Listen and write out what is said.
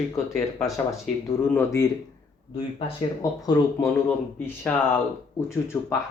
সৈকতের পাশাপাশি দুরু নদীর দুই পাশের অপরূপ মনোরম বিশাল উঁচু উঁচু পাহাড়।